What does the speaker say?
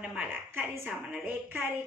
මලක් හරි සමනලෙක් හරි.